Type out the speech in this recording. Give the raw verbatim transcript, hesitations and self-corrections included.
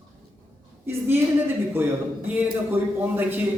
Biz diğerine de bir koyalım. Diğerine koyup ondaki